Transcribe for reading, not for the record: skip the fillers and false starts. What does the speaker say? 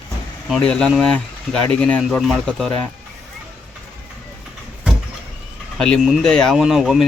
ನೋಡಿ, ಎಲ್ಲನೂ ಗಾಡಿಗೆ ಅನ್ಲೋಡ್ ಮಾಡ್ಕೋತವ್ರೆ. ಅಲ್ಲಿ ಮುಂದೆ ಯಾವನೋ ಓಮಿನಿ.